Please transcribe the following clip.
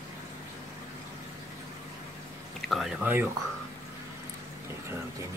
Galiba yok. Tekrar.